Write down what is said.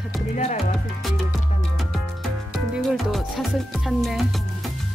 우리나라에 왔을 때 이걸 샀단다. 근데 이걸 또 샀네.